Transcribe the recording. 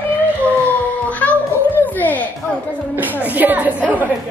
Oh, how old is it? Oh, it doesn't want to go. Yeah, it doesn't work.